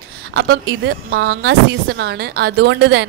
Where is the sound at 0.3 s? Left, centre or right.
Right.